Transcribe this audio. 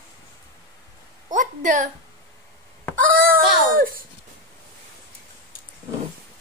What the? Oh!